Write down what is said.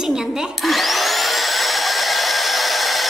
90년대?